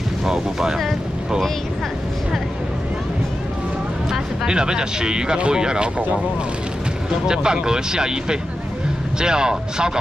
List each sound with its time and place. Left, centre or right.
0.2 s speech: centre
4.1 s speech: centre
7.2 s speech: centre